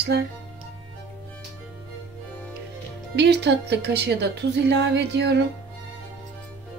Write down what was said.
Bir tatlı kaşığı da tuz ilave ediyorum.